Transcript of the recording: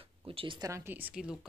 कुछ इस तरह की इसकी लुक।